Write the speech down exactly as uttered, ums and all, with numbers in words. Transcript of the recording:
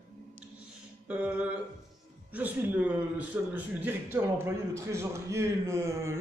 Euh, je suis le seul, je suis le directeur, l'employé, le trésorier, le